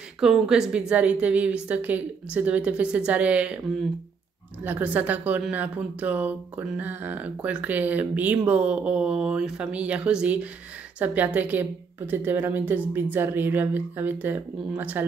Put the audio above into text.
Comunque sbizzarritevi, visto che se dovete festeggiare la crostata con appunto con qualche bimbo o in famiglia così, sappiate che potete veramente sbizzarrirvi, avete un macello.